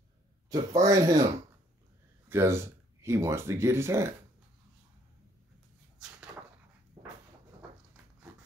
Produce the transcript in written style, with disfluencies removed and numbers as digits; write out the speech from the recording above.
To find him, because he wants to get his hat.